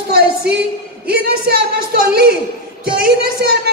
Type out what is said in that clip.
Στο ΕΣΥ είναι σε αναστολή και είναι σε